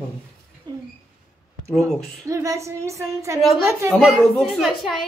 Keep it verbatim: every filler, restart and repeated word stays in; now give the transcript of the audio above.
Roblox. Dur ben şimdi sana tabletini Roblox Ama Roblox'u- aşağıya.